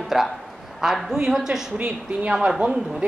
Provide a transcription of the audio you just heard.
আর দুই হচ্ছে সুহৃদ, তিনি আমার বন্ধু।